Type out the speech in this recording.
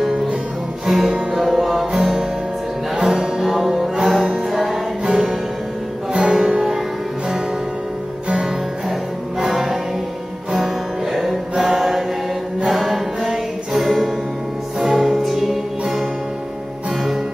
ยังคงคิดและหวัง จะนำเอารักแท้นี้ ไป แต่ทำไม เดินมาเนิ่นนานไม่ถึงสักที